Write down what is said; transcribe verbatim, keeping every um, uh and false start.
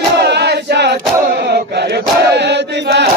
लाशा तो करबल।